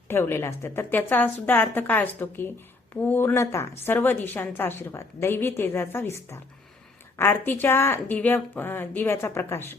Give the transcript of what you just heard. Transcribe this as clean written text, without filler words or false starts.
ठेवलेलं असतं. तर त्याचा सुद्धा अर्थ काय असतो की पूर्णता, सर्व दिशांचा आशीर्वाद, दैवी तेजाचा विस्तार. आरतीच्या दिव्याचा प्रकाश.